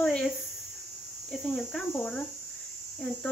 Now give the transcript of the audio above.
Es en el campo, ¿verdad? Entonces,